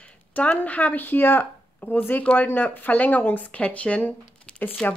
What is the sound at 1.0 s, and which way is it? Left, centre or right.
Speech, left.